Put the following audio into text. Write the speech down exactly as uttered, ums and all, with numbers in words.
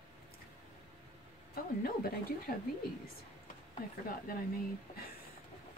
Oh no, but I do have these. I forgot that I made.